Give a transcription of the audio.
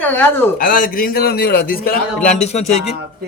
కాదు. అది green colour ఉంది కూడా తీసుకురా, ఇట్లా అంటించుకొని చేయికి.